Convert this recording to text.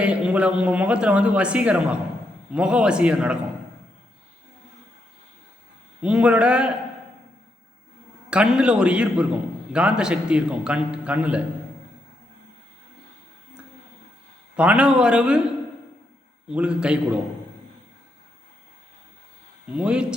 உங்கள் முகத்தில் வந்து வசீகரமாகும், முக வசீகரம் நடக்கும். உங்களோட கண்ணில் ஒரு ஈர்ப்பு இருக்கும், காந்த சக்தி இருக்கும் கண்ணில். பண வரவு உங்களுக்கு கை கூடும். முயற்சி.